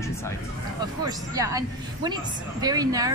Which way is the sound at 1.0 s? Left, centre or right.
Centre.